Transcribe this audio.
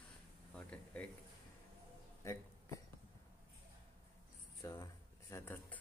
Har det ek, ek, så.